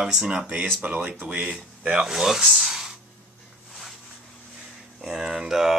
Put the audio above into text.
Obviously not bass, but I like the way that looks. And